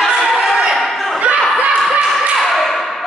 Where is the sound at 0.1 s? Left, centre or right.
Centre.